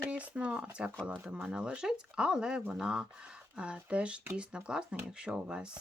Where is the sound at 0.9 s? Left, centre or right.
Right.